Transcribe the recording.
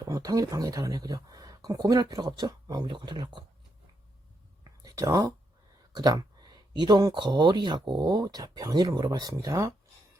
당연히 방향이 다르네. 그죠? 그럼 고민할 필요가 없죠? 무조건 틀렸고. 됐죠? 그 다음, 이동 거리하고, 자, 변위를 물어봤습니다.